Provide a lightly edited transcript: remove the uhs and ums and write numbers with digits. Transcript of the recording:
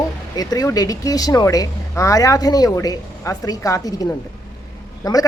എത്രയോ ഡെഡിക്കേഷനോടെ ആരാധനയോടെ ആ സ്ത്രീ കാത്തിരിക്കുന്നുണ്ട്. നമ്മൾ.